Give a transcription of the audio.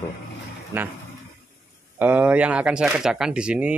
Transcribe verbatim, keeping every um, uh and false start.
Nah, eh, yang akan saya kerjakan di sini.